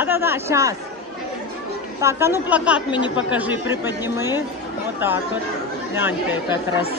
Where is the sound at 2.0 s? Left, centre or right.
Centre.